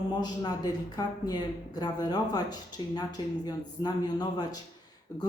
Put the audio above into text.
Można delikatnie grawerować, czy inaczej mówiąc znamionować.